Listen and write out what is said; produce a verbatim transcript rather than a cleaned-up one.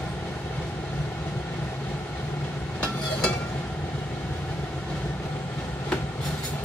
(no speech)